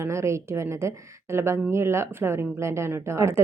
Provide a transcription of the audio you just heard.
Rate വരുന്നത്. നല്ല ഭംഗിയുള്ള ഫ്ലവറിങ് പ്ലാന്റ് ആണ് കേട്ടോ. അടുത്ത.